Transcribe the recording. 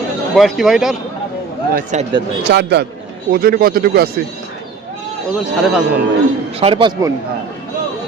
বয়স কি ভাইটার? চার দাঁত ভাই। চার দাঁত। ওজন কতটুকু আছে? ওজন 5.5 মণ ভাই। 5.5 মণ।